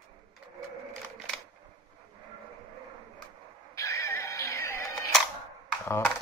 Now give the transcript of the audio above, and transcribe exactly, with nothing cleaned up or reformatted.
Đó.